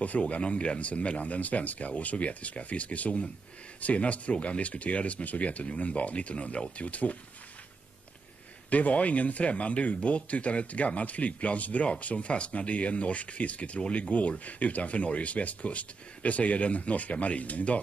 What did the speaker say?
På frågan om gränsen mellan den svenska och sovjetiska fiskezonen. Senast frågan diskuterades med Sovjetunionen var 1982. Det var ingen främmande ubåt utan ett gammalt flygplansvrak som fastnade i en norsk fisketrål igår utanför Norges västkust. Det säger den norska marinen idag.